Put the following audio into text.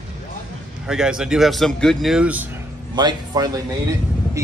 All right, guys, I do have some good news. Mike finally made it. He